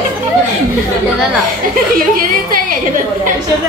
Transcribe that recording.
现在了，有些人在眼前的。